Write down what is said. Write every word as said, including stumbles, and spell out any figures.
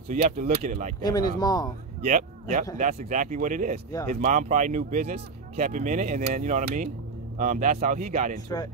So you have to look at it like that. Him and his Um, mom. Yep, yep. That's exactly what it is. Yeah. His mom probably knew business, kept him in it, and then, you know what I mean? Um, that's how he got into it.